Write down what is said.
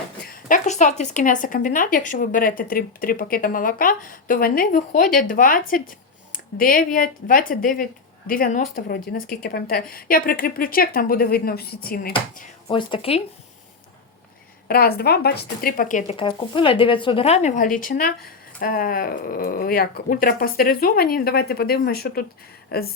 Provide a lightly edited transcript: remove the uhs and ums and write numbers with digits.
Також Салтівський м'ясокомбінат, якщо ви берете 3 пакети молока, то вони виходять 29, 29,90 вроді, наскільки я пам'ятаю. Я прикріплю чек, там буде видно всі ціни. Ось такий. Раз, два, бачите, три пакетика я купила, 900 грамів, Галичина, як ультрапастеризовані. Давайте подивимося, що тут.